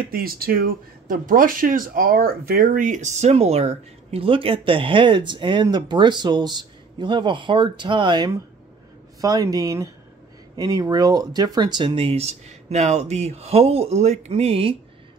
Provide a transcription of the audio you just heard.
These two, the brushes are very similar. You look at the heads and the bristles, you'll have a hard time finding any real difference in these. Now, the Holikme